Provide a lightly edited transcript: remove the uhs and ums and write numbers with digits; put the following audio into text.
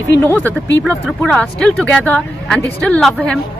If he knows that the people of Tripura are still together and they still love him,